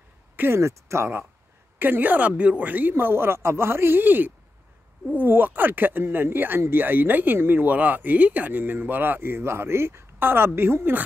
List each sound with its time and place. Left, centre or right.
0.4 s speech: right
1.8 s speech: right